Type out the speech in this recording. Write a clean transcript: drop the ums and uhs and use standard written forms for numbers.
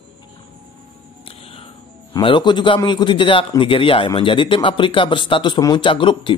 Maroko juga mengikuti jejak Nigeria yang menjadi tim Afrika berstatus pemuncak grup di